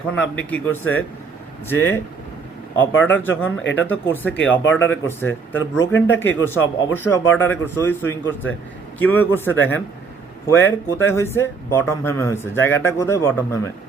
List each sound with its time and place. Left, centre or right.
0.3 s speech: centre
2.9 s speech: left
3.2 s speech: centre
3.6 s speech: left
3.8 s speech: centre